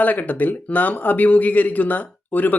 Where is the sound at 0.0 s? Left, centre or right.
Left.